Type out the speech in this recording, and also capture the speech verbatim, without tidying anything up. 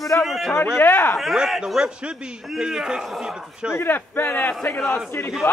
It up, retarded. The ref, yeah. The ref, the ref should be paying attention to see if it's a choke. Look at that fat ass taking on skinny people.